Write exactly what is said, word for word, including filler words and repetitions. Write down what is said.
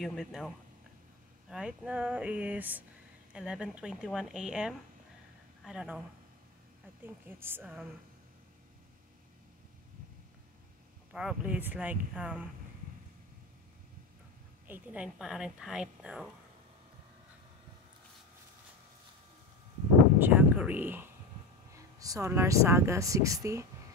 Humid now. Right now is eleven twenty-one A M I don't know. I think it's um, probably it's like um, eighty-nine Fahrenheit now. Jackery Solar Saga sixty.